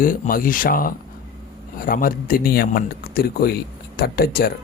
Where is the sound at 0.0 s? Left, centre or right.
Left.